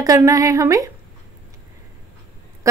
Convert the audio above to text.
करना है हमें।